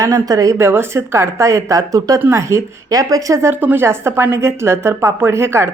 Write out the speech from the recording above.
त्यानंतरही व्यवस्थित काढता येतात, तुटत नाहीत. यापेक्षा जर तुम्ही जास्त पाणी घेतलं तर पापड हे काढता.